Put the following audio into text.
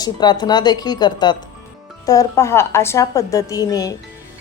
अशी प्रार्थना देखील करतात. तर पहा, अशा पद्धतीने.